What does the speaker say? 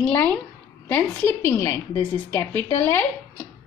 Line, then sleeping line. This is capital L.